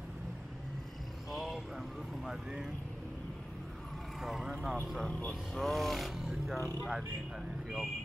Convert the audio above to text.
خب امروز اومدیم خیابون ناصر خسرو، یکی از قدیمی ترین خیابون.